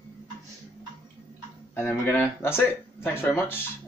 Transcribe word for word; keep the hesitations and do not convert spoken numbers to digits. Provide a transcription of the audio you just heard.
And then we're gonna, that's it. Thanks very much.